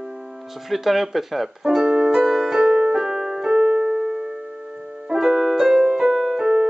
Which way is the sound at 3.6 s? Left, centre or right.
Right.